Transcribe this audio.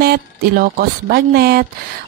Ilocos Bagnet.